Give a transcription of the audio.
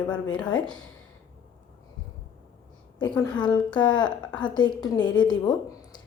বের হয়। এখন হালকা হাতে একটু নেড়ে দিব।